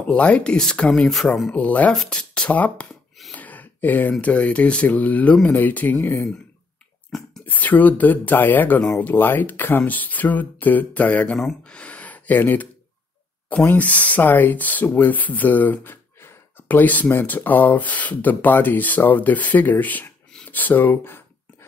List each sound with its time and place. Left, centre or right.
0.0 s speech: centre
1.1 s speech: centre
1.5 s speech: left
3.3 s a sound: left
4.2 s speech: left
7.1 s whispering: centre
7.4 s speech: left
13.7 s speech: left